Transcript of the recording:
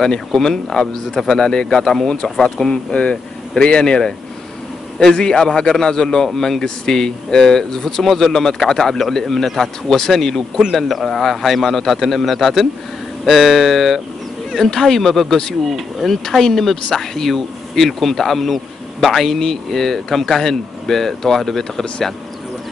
ጸኒሕኩምን ኣብ ዝተፈላለየ ኣጋጣሚ እውን ጽሑፋትኩም ርእየ ነይረ። እዚ ኣብ ሃገርና ዘሎ መንግስቲ ዝፍጽሞ ዘሎ መጥቃዕቲ ኣብ ልዕሊ እምነታት ወሰን ኢሉ ኩለን ሃይማኖታትን እምነታትን እንታይ እዩ መበገሲኡ? እንታይ ንምብጻሕ እዩ ኢልኩም ትኣምኑ? ብዓይኒ ከም ካህን ብተዋህዶ ቤተ ክርስቲያን።